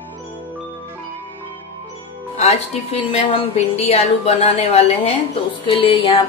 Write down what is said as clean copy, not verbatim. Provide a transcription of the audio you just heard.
आज टिफिन में हम भिंडी आलू बनाने वाले हैं, तो उसके लिए यहाँ